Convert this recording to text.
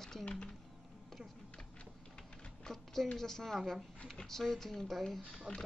Drewno. Tylko tutaj mnie zastanawia, co jedzenie daje. Od